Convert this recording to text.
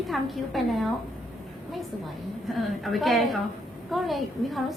ทำคิ้วไปแล้ว ไม่สวย เออเอาไปแก้ให้เขา ก็เลยมีความรู้